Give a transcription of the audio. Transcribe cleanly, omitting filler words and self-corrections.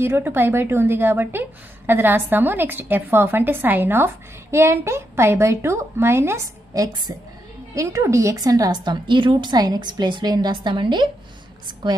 0 to pi by 2 ఉంది కాబట్టి అది రాస్తాము. Next F of అంటే సైన్ ఆఫ్ ఏ అంటే pi by 2 minus x into dx అని రాస్తాం. ఈ root sine X ప్లేస్లో ఏం రాస్తామండి? స్క్వేర్.